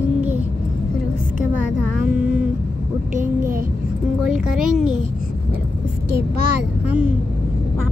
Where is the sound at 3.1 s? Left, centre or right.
Right.